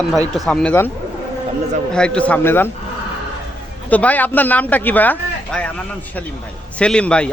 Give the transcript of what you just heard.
ভাই একটু সামনে যান। সামনে যাবো? হ্যাঁ, একটু সামনে যান। তো ভাই আপনার নামটা কি ভাইয়া? ভাই আমার নাম সেলিম ভাই। সেলিম ভাই।